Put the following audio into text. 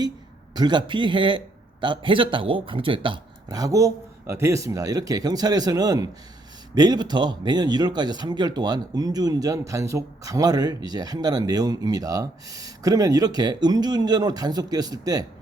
불가피해졌다고 강조했다라고 되어 있습니다. 이렇게 경찰에서는 내일부터 내년 1월까지 3개월 동안 음주운전 단속 강화를 이제 한다는 내용입니다. 그러면 이렇게 음주운전으로 단속되었을 때